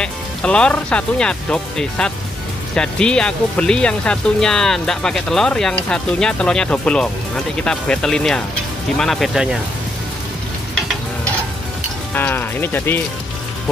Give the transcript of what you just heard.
Telur, satunya jadi aku beli yang satunya ndak pakai telur, yang satunya telurnya double wong. Nanti kita battlein ya, gimana bedanya. Nah, ini jadi.